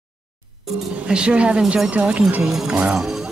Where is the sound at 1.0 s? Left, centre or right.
Centre.